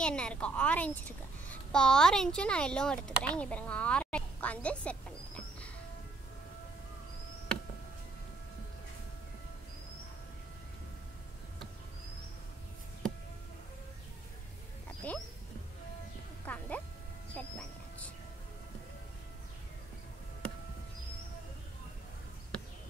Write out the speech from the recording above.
என்ன இருக்குது? ஆரஞ்சு இருக்குது. இப்போ ஆரஞ்சும் நான் எல்லோவும் எடுத்துக்கிறேன். இங்கே பாருங்க, ஆரஞ்சு உட்காந்து செட் பண்ணிக்கிட்டேன். அப்படியே உட்காந்து செட் பண்ணியாச்சு.